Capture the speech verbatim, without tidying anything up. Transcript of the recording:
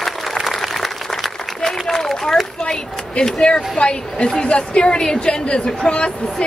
They know our fight is their fight as these austerity agendas across the city.